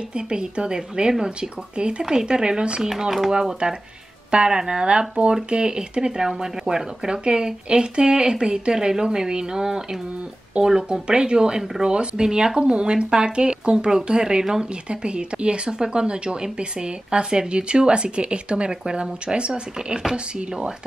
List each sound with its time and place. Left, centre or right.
0.1 s speech: right
3.0 s speech: centre
3.6 s speech: right
14.9 s speech: right